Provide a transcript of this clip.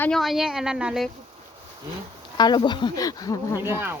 อะเยาะอะแยะอันนั้นนะเล็ก เอาละบ่ ไม่ได้เอา